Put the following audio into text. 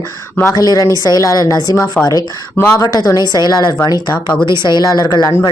மகளிர் அணி செயலாளர் நசிமா ஃபாரிக், மாவட்ட துணை செயலாளர் வனிதா, பகுதி செயலாளர்கள்.